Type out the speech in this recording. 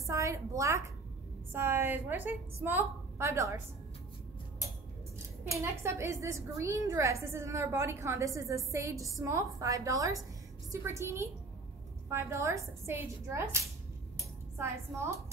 Side black, size, what did I say? Small, $5. Okay, next up is this green dress. This is another bodycon. This is a Sage small, $5. Superteeny, $5. Sage dress, size small.